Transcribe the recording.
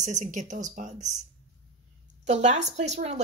And get those bugs. The last place we're going to